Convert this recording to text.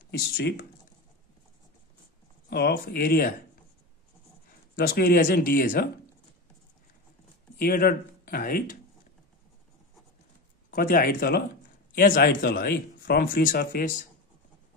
Strip of area, जसको area चाहिँ डिए छ, ए डट हाइट, कति हाइट तल? एच हाइट तल है, from free surface.